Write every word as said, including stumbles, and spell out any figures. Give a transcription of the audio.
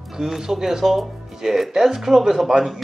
그 속에서 이제 댄스 클럽에서 많이.